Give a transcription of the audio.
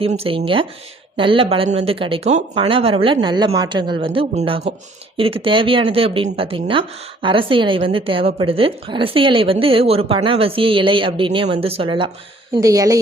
செய்யுங்க. நல்ல பலன் வந்து கிடைக்கும். பண வரவில் நல்ல மாற்றங்கள் வந்து உண்டாகும். இதுக்கு தேவையானது அப்படின்னு பார்த்தீங்கன்னா அரச இலை வந்து தேவைப்படுது. அரச இலை வந்து ஒரு பணவசிய இலை அப்படின்னே வந்து சொல்லலாம். இந்த இலை.